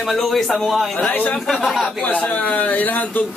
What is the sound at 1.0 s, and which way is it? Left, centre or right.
Speech, left.